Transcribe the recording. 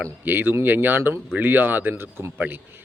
எய்தும் எஞ்ஞான்றும் விழியாதென்றிருக்கும் பழி.